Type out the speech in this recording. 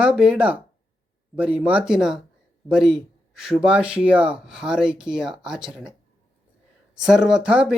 ಬೇಡ ಬರೀ ಮಾತಿನ, ಬರೀ ಶುಭಾಶಯ ಹಾರೈಕೆಯ ಆಚರಣೆ. ಸರ್ವಥಾ.